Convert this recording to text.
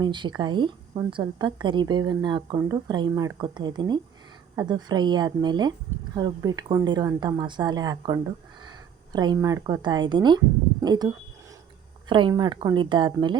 ಮೆಣಸಿಕಾಯಿ, ಒಂದು ಸ್ವಲ್ಪ ಕರಿಬೇವನ್ನು ಹಾಕ್ಕೊಂಡು ಫ್ರೈ ಮಾಡ್ಕೊತಾ ಇದ್ದೀನಿ. ಅದು ಫ್ರೈ ಆದಮೇಲೆ ರುಬ್ಬಿಟ್ಕೊಂಡಿರುವಂಥ ಮಸಾಲೆ ಹಾಕ್ಕೊಂಡು ಫ್ರೈ ಮಾಡ್ಕೋತಾ ಇದ್ದೀನಿ. ಇದು ಫ್ರೈ ಮಾಡ್ಕೊಂಡಿದ್ದಾದಮೇಲೆ.